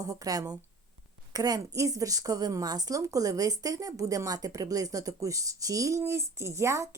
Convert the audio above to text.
Крему. Крем із вершковим маслом, коли вистигне, буде мати приблизно таку щільність, як